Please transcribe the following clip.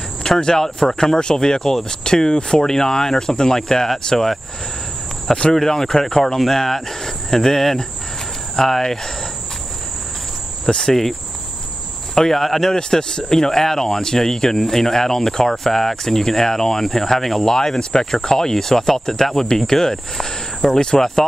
Turns out for a commercial vehicle, it was $249 or something like that. So I threw it on the credit card on that. And then let's see. Oh yeah, I noticed this, you know, add-ons. You know, you can, you know, add on the Carfax, and you can add on, you know, having a live inspector call you. So I thought that that would be good, or at least what I thought.